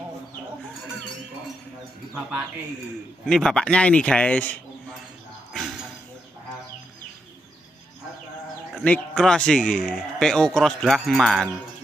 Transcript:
Ini bapaknya ini guys. Ini cross iki, PO cross Brahman.